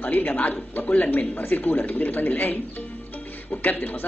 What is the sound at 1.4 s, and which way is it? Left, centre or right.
A man's voice, left.